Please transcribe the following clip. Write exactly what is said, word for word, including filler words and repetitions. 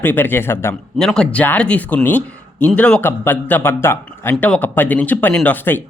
Prepare చేసేద్దాం. నేను ఒక జార్ తీసుకుని ఇందులో ఒక బద్ద బద్ద అంటే ఒక పది నుంచి పన్నెండు వస్తాయి.